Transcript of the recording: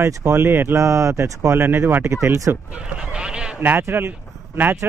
సంపాదించుకోవాలి, ఎట్లా తెచ్చుకోవాలి అనేది వాటికి తెలుసు. న్యాచురల్.